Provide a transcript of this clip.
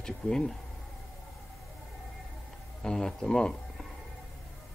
Queen. تمام.